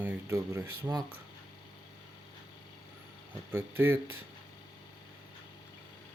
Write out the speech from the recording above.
Мають добрий смак, апетит.